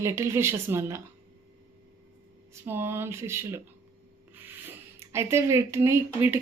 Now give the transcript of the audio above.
Little fishes, మళ్ళా small ఫిష్లు. అయితే వీటికి.